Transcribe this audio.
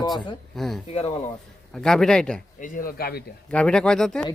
আছে। হ্যাঁ। ফিগারও ভালো আছে। আর গাভীটা এটা? এই যে হলো গাবিটা। গাভীটা কয় দাঁতে?